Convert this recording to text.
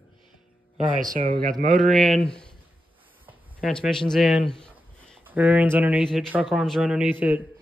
All right, so we got the motor in, transmission's in, rear end's underneath it, truck arms are underneath it.